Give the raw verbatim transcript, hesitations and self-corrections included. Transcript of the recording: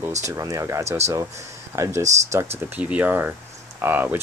To run the Elgato, so I just stuck to the P V R, uh, which